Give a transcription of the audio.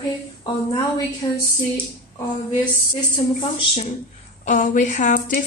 Okay, now we can see this system function. We have different.